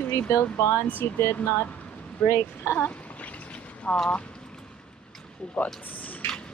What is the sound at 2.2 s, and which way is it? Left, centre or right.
Speech, left.